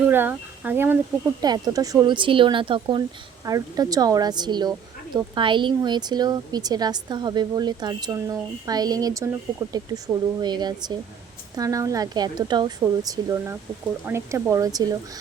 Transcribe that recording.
বন্ধুরা, আগে আমাদের পুকুরটা এতটা সরু ছিল না, তখন আরেকটা চওড়া ছিল। তো পাইলিং হয়েছিল, পিচের রাস্তা হবে বলে, তার জন্য পাইলিংয়ের জন্য পুকুরটা একটু সরু হয়ে গেছে। তা না হলে আগে এতটাও সরু ছিল না, পুকুর অনেকটা বড় ছিল।